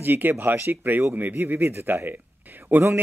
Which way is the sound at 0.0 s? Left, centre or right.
Right.